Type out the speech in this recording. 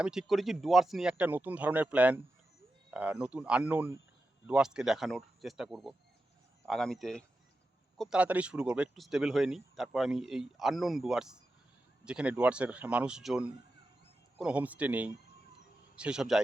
আমি ঠিক করেছি ডুয়ার্স নিয়ে একটা নতুন ধরনের প্ল্যান, নতুন আননোন ডুয়ার্সকে দেখানোর চেষ্টা করব আগামীতে। খুব তাড়াতাড়ি শুরু করবো, একটু স্টেবল হয়ে নিই, তারপর আমি এই আননোন ডুয়ার্স, যেখানে ডুয়ার্সের মানুষজন, কোনো হোমস্টে নেই, সেই সব জায়গা।